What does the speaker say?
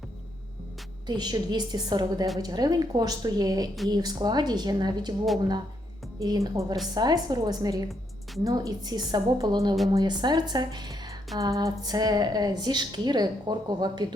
1249 гривень коштує, і в складі є навіть вовна. Він оверсайз у розмірі. Ну і ці сабо полонили моє серце. Це зі шкіри коркова підошва.